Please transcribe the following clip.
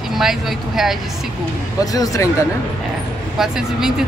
E mais R$ 8 de seguro. 430, né? É, 423.